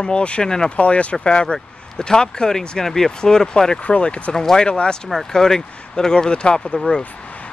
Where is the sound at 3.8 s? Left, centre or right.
Left.